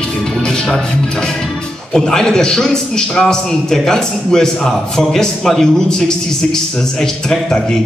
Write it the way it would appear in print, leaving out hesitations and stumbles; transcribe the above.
Den Bundesstaat Utah. Und eine der schönsten Straßen der ganzen USA, vergesst mal die Route 66, das ist echt Dreck dagegen.